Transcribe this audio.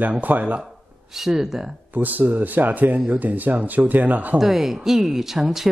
凉快了。是的，不是夏天，有点像秋天了。对，一语成秋。